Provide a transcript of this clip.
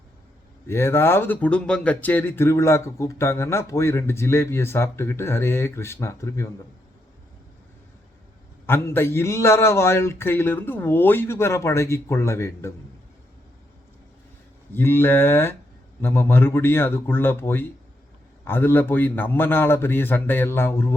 ஏதாவது குடும்பம் கச்சேரி திருவிழாக்கு கூப்பிட்டாங்கன்னா போய் 2 ஜிலேபியை சாப்பிட்டுக்கிட்டு ஹரே கிருஷ்ணா திரும்பி வந்துடணும். அந்த இல்லற வாழ்க்கையிலிருந்து ஓய்வு பெற பழகி கொள்ள வேண்டும். இல்லை நம்ம மறுபடியும் அதுக்குள்ள போய் அதுல போய் நம்மனால பெரிய சண்டையெல்லாம் உருவா.